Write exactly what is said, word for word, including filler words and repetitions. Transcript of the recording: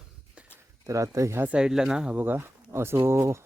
तर आता ह्या साईडला ना, हा बघा, असो.